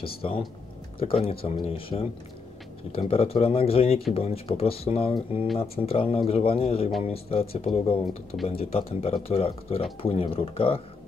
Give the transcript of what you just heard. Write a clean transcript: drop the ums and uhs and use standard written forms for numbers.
Z tą, tylko nieco mniejszym. Czyli temperatura na grzejniki bądź po prostu na centralne ogrzewanie. Jeżeli mamy instalację podłogową, to to będzie ta temperatura, która płynie w rurkach.